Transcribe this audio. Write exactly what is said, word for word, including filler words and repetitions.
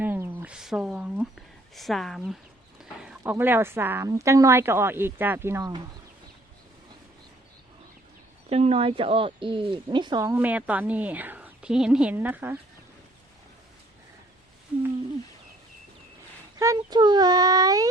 หนึ่งสองสาม ออกมาแล้วสามจังน้อยก็ออกอีกจ้าพี่น้อง จังน้อยจะออกอีกมีสองแม่ตอนนี้ ที่เห็นเห็นนะคะ อืม ขั้นช่วย